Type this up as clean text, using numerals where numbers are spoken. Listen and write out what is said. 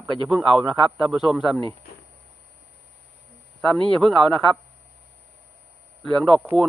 ก็อย่าเพิ่งเอานะครับท่านผู้ชมซ้ำนี้อย่าเพิ่งเอานะครับ เหลืองดอกคูณ